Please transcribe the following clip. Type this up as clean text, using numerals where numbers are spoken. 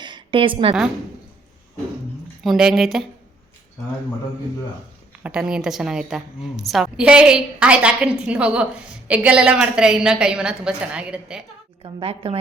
Taste ಮಾತ್ರ. ಉಂಡೆ ಹೆಂಗೈತೆ? ಚೆನ್ನಾಗಿ ಮಟನ್ ತಿಂದ್ರೆ. ಮಟನ್ಗಿಂತ ಚೆನ್ನಾಗೈತಾ? ಸಾಫ್ಟ್. ಏಯ್, ಆಯ್ತು, ಹಾಕೊಂಡು ತಿನ್ನು ಹೋಗು. ಎಗ್ಗಲ್ಲೆಲ್ಲ ಮಾಡ್ತಾರೆ, ಇನ್ನೂ ಕೈಮನ ತುಂಬ ಚೆನ್ನಾಗಿರುತ್ತೆ. Come back to my.